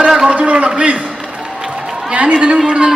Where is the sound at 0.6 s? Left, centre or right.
Right.